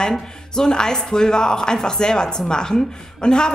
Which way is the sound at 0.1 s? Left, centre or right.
Centre.